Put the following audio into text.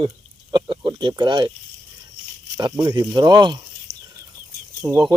คนเก็บก็ได้ ตัดมือถิ่มซะเนาะ ว่าคน